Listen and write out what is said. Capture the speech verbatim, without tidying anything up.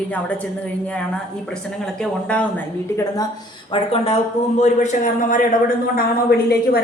കഴിഞ്ഞാൽ അവിടെ ചെന്ന് കഴിഞ്ഞാണ് ഈ പ്രശ്നങ്ങളൊക്കെ ഉണ്ടാകുന്നത്. വീട്ടിൽ കിടന്ന് വഴക്കുണ്ടാക്കുമ്പോൾ ഒരുപക്ഷെ കാരണവന്മാർ ഇടപെടുന്നതുകൊണ്ടാണോ വെളിയിലേക്ക്.